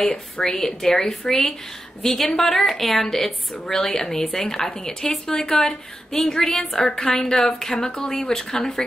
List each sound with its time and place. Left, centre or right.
0.0 s a woman's voice: centre